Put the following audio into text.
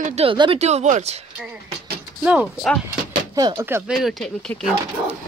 Let me do it once. No. Okay, videotape me kicking.